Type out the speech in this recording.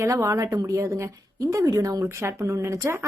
வாலாட்ட முடியாதுங்க. இந்த வீடியோ நான் உங்களுக்கு ஷேர் பண்ணணும்னு நினைச்சேன்.